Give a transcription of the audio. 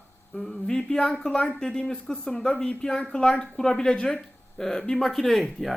VPN client dediğimiz kısımda VPN client kurabilecek bir makineye ihtiyaç.